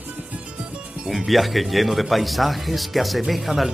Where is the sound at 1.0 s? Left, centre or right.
Centre.